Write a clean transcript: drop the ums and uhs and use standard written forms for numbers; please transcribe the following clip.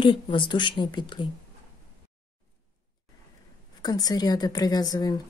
Воздушные петли. В конце ряда провязываем